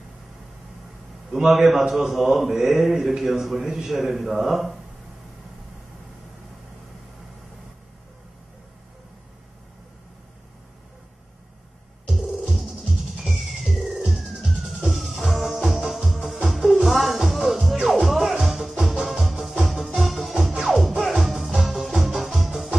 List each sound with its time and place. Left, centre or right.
1.3 s a man's voice: centre
12.1 s music: centre